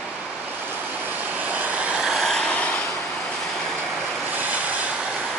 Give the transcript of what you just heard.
(no speech)